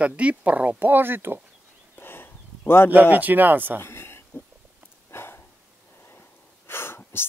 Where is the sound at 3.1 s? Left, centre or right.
Right.